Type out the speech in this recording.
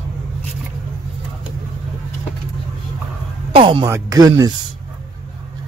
Oh my goodness.